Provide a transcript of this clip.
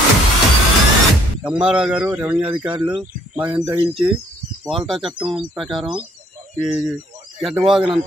MRO గారు, revenue అధికారులు మా దయించి వాల్టా చట్టం ప్రకారం ఈ గడ్డవాగునంతా.